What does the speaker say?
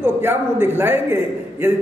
को क्या मुंह दिखलाएंगे? यदि।